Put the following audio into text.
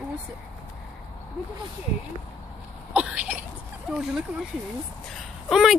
Look at my shoes. Georgia, look at my shoes. Oh my.